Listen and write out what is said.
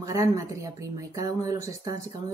Gran materia prima y cada uno de los stands y cada uno